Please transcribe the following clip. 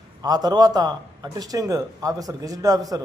ఆ తర్వాత attesting officer, gazetted officer.